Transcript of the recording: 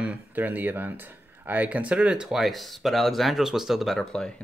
During the event. I considered it twice, but Alexandros was still the better play.